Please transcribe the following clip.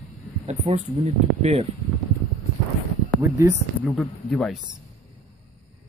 At first we need to pair with this Bluetooth device.